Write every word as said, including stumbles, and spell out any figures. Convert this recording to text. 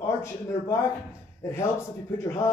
Arch in their back. It helps if you put your hand.